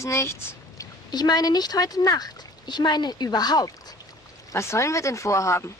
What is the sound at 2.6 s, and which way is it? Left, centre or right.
A woman's voice, left.